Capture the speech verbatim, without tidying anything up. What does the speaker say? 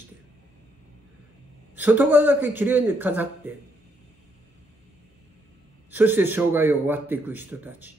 外側だけきれいに飾って、そして生涯を終わっていく人たち。